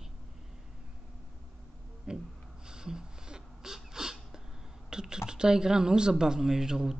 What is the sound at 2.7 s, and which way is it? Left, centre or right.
Sneeze, centre.